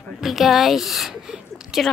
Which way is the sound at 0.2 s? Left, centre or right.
Centre.